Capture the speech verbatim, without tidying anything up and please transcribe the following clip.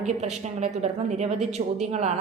പ്രശ്നങ്ങളെ തുടർന്ന് നിരവധി ചോദ്യങ്ങളാണ്.